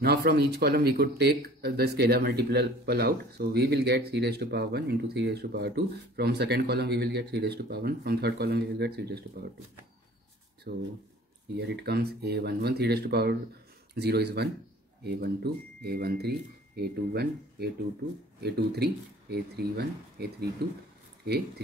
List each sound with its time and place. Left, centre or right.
0.0 s speech: right
10.7 s speech: right